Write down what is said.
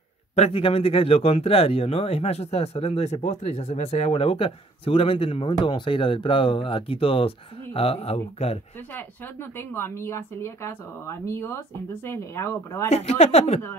Prácticamente lo contrario, ¿no? Es más, yo estaba hablando de ese postre y ya se me hace agua la boca. Seguramente en el momento vamos a ir a Del Prado aquí todos a buscar. Yo no tengo amigas celíacas o amigos, entonces le hago probar a todo el mundo.